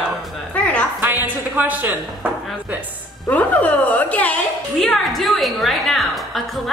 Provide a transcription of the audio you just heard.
Fair enough. I answered the question. How's this? Ooh, okay. We are doing right now a